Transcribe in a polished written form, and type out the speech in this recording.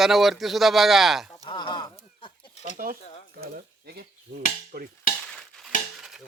वरती सुद्धा बघा. संतोष.